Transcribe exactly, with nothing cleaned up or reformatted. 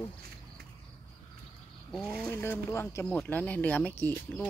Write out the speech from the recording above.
โอ้ยเริ่มร่วงจะหมดแล้วเนี่ยเหลือไม่กี่ลูก